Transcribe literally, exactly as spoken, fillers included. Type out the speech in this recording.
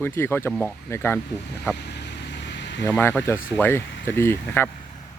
พื้นที่เขาจะเหมาะในการปลูกนะครับ เนื้อไม้เขาจะสวยจะดีนะครับ